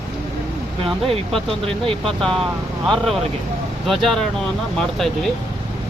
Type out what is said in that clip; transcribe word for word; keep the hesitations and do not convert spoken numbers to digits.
ಅಂದರೆ ಇಪ್ಪತ್ತೊಂದರಿಂದ ಇಪ್ಪತ್ತ ಆರರವರೆಗೆ ಧ್ವಜಾರೋಹಣವನ್ನು ಮಾಡ್ತಾಯಿದ್ವಿ.